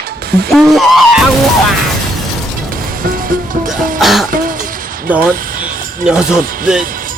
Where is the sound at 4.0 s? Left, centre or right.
Centre.